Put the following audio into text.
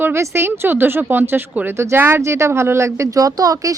পড়বে সেম 1450 করে। তো যার যেটা ভালো লাগবে, যত অকেশন।